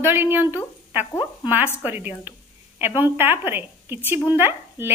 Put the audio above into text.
କଦଳୀ ନିଅନ୍ତୁ, ତାକୁ ମାସ୍ କରିଦିଅନ୍ତୁ ଏବଂ ତାପରେ କିଛି ବୁନ୍ଦା।